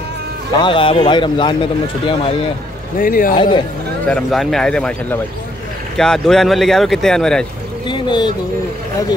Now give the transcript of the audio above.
कहाँ गया वो भाई रमज़ान में तुमने छुट्टियाँ मारी हैं? नहीं आए थे अच्छा, रमज़ान में आए थे माशाल्लाह भाई। क्या दो जानवर लेके आए हो, कितने जानवर हैं आज? तीन है, दो।